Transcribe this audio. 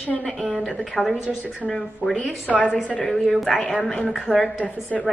And the calories are 640. So as I said earlier, I am in a caloric deficit right